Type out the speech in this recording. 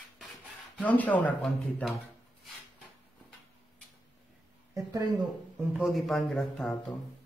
Non c'è una quantità. E prendo un po' di pan grattato.